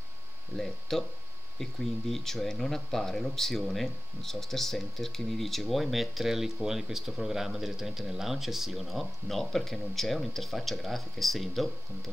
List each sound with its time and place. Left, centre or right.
0.6 s speech: centre